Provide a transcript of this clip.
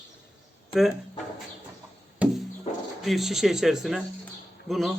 Ve bir şişe içerisine bunu.